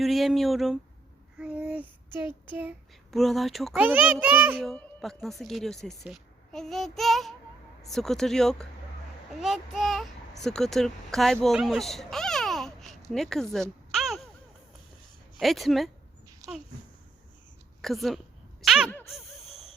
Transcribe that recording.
Yürüyemiyorum. Hayır. Buralar çok kalabalık oluyor. Bak nasıl geliyor sesi. Scooter yok. Scooter kaybolmuş. Ne kızım? Et mi? Kızım. Şimdi.